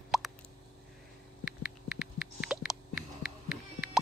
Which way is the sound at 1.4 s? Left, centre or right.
Centre.